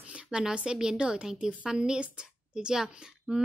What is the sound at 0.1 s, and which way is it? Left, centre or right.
A woman's voice, right.